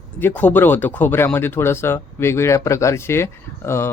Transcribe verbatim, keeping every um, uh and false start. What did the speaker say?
जे खोबरं होतं, खोबऱ्यामध्ये थोडंसं वेगवेगळ्या प्रकारचे.